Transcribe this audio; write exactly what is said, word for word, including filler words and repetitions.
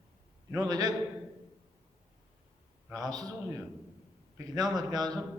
Ne olacak? Rahatsız oluyor. Peki ne yapmak lazım?